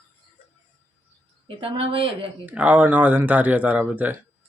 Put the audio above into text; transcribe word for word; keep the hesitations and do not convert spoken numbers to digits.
એ તો હમણાં વયા જાય. આવા નવા ધંધા રહ્યા તારા બધા.